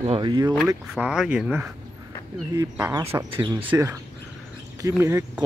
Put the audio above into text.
來友力花園啊，要去巴剎潛水啊！今日係。